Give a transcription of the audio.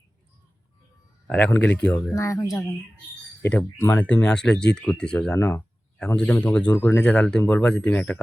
আর এখন গেলে কি হবে? না, এখন যাবো না। এটা মানে তুমি আসলে জিদ করতেছো জানো। এখন যদি আমি তোমাকে জোর করে নিয়ে যাই তাহলে তুমি বলবা যে তুমি একটা।